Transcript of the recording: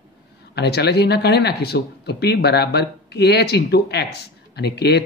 અને ચલચિહ્ન કાઢી નાખીશું તો પી બરાબર કે H into x અને કે.